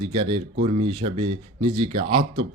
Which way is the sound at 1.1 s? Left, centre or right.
Right.